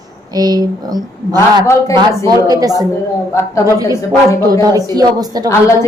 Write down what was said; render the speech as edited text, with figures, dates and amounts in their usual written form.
এই ভাত বলকাইতেছিল, ওটা যদি পড়তো তাহলে কি অবস্থাটা হতো।